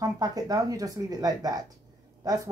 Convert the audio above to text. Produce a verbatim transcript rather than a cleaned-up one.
Compact it down, you just leave it like that. That's